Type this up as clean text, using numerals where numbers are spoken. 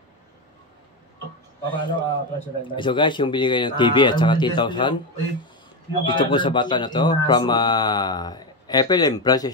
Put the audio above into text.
Paano, President? Ito guys, yung binigay ng TV at saka 10,000. Ito po sa bata na to from FLM, Francis.